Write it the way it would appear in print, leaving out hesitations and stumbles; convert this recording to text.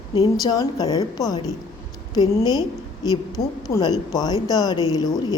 நின்றான் கழல்பாடி, பெண்ணே இப்பூப்புனல் பாய்ந்தாடேலோர்.